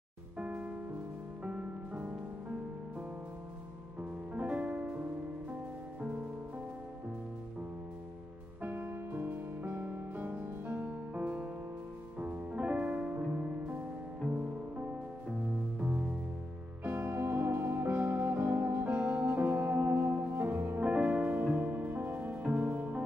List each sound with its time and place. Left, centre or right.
0.4 s music: centre
4.0 s music: centre
8.6 s music: right
16.8 s music: right
20.8 s music: centre